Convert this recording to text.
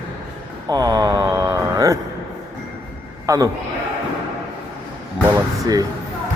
Ай. Ану. Молодці.